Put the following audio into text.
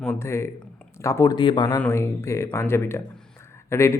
মধ্যে কাপড় দিয়ে বানানো এই পাঞ্জাবিটা। রেডি।